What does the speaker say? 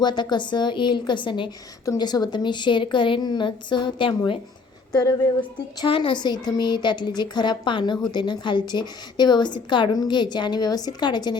आता कसं येईल कसं नाही तुमच्यासोबत मी शेअर करेनच. त्यामुळे तर व्यवस्थित छान असं इथं मी त्यातले जे खराब पानं होते ना खालचे ते व्यवस्थित काढून घ्यायचे आणि व्यवस्थित काढायचे नाही.